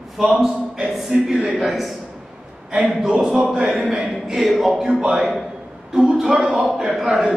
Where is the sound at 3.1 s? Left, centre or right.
Centre.